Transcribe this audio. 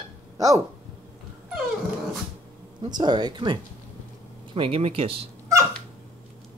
Oh! That's alright. Come here. Come here, give me a kiss.